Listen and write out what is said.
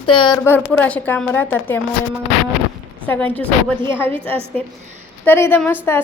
तर भरपूर असे कामं राहतात, त्यामुळे मग सगळ्यांची सोबत ही हवीच असते. तर इथं मस्त.